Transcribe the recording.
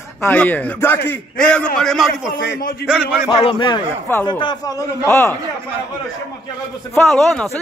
Aí é. Daqui, eu não falei mal de você. Eu não falei mal. Falou mesmo, falou. Você tava falando mal de mim, rapaz. Agora eu chamo aqui, agora você falou, não. Você